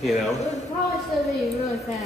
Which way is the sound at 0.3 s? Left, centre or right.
Left.